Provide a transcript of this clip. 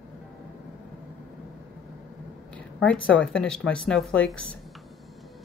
All right, so I finished my snowflakes.